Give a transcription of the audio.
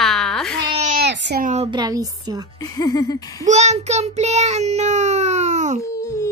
Sono bravissima. Buon compleanno!